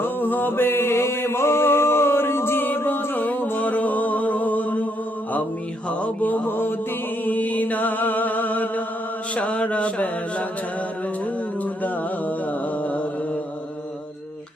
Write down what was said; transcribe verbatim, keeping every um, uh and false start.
হবে মোর জীবন মরণ, আমি হব মদিনার সারা বেলা ঝাড়ুদার।